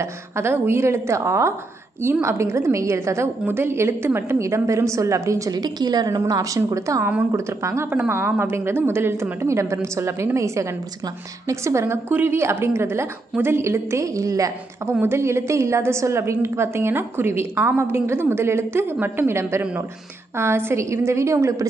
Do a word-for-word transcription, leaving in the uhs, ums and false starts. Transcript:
அதாவது உயிரெழுத்து ஆ, இம் அப்படிங்கிறது மெய் எழுத்து, அதாவது முதல் எழுத்து மட்டும் இடம்பெறும் சொல் அப்படின்னு சொல்லிட்டு கீழே ரெண்டு மூணு ஆப்ஷன் கொடுத்து ஆமுன்னு கொடுத்துருப்பாங்க. அப்போ நம்ம ஆம் அப்படிங்கிறது முதல் எழுத்து மட்டும் இடம்பெறும் சொல் அப்படின்னு நம்ம ஈஸியாக கண்டுபிடிச்சிக்கலாம். நெக்ஸ்ட் பாருங்கள், குருவி அப்படிங்கிறதுல முதல் எழுத்தே இல்லை. அப்போ முதல் எழுத்தே இல்லாத சொல் அப்படின்னு பார்த்தீங்கன்னா குருவி. ஆம் அப்படிங்கிறது முதல் எழுத்து மட்டும் இடம்பெறும் நூல். சரி, இந்த வீடியோ உங்களுக்கு பிடிச்ச